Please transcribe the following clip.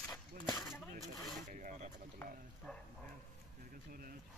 Bueno, pero yo te alcanzo a la noche. Para el otro lado. Sí, entregar. Te alcanzo ahora la noche.